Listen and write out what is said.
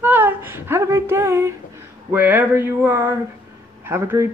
Bye. Have a great day. Wherever you are, have a great